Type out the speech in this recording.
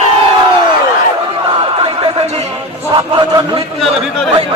চাইতে এসেছি 17 জন মৃত্যু।